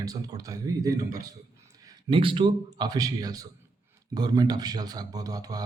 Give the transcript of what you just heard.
ಅಂತ ಕೊಡ್ತಾ ಇದ್ವಿ. ಇದೇ numbers. Next officials, government officials ಆಗ್ಬೋದು ಅಥವಾ.